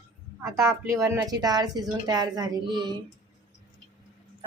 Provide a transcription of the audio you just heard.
आता आपली वरणाची डाळ शिजून तयार झालेली आहे.